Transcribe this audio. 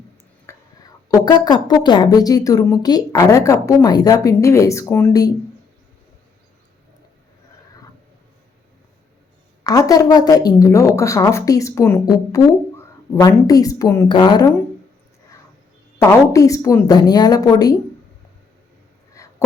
ఒక cup cabbage తురుముకి అరకప్పు మైదా పిండి వేసుకోండి. ఆ తర్వాత ఇందులో ఒక half tea spoon ఉప్పు, 1 టీ స్పూన్ కారం, పావు టీ స్పూన్ ధనియాల పొడి.